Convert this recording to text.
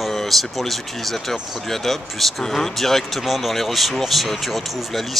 C'est pour les utilisateurs de produits Adobe, puisque directement dans les ressources, tu retrouves la liste.